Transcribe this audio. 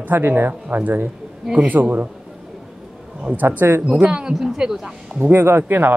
메탈이네요, 완전히. 네. 금속으로. 이 자체 도장은 분체 도장. 무게가 꽤 나가.